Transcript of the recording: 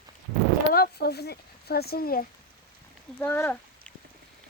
Cevap fasulye. Doğru.